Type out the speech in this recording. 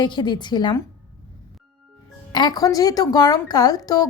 রেখে দিচ্ছিলাম। এখন যেহেতু গরমকাল, তো